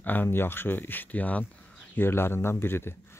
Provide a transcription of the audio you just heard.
Ən yaxşı işləyən yerlərindən biridir.